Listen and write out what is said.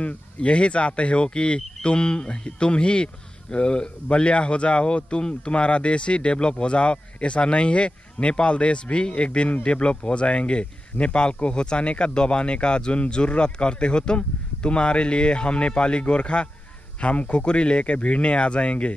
यही चाहते हो कि तुम ही बलिया हो जाओ, तुम्हारा देश ही डेवलप हो जाओ, ऐसा नहीं है। नेपाल देश भी एक दिन डेवलप हो जाएंगे। नेपाल को होचाने का, दबाने का जुन जरूरत करते हो तुम, तुम्हारे लिए हम नेपाली गोर्खा, हम खुकुरी लेके भिड़ने आ जाएंगे।